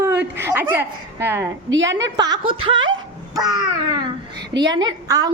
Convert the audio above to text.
আচ্ছা, হ্যাঁ, রিয়ানের পা কোথায়? রিয়ানের।